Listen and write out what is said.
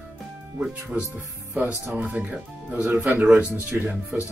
which was the first time I think there was a Fender Rhodes in the studio, and the first